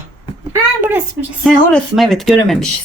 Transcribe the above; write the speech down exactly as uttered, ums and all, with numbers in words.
Ha, burası burası. He, orası mı? Evet, görememiş.